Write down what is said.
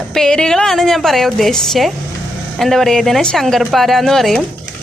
പേരുകളാണ് ഞാൻ പറയാൻ ഉദ്ദേശിച്ചത്. എന്താ പറയുക, ഇതിനെ ശങ്കർപാര എന്ന് പറയും.